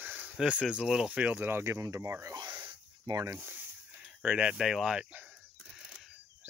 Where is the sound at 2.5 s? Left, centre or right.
Right.